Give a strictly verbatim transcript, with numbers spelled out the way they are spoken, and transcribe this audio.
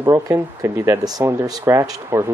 Broken, could be that the cylinder scratched, or who.